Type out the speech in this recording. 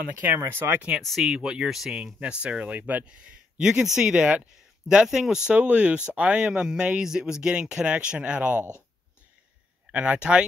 On the camera, so I can't see what you're seeing necessarily, but you can see that. That thing was so loose, I am amazed it was getting connection at all. And I tightened.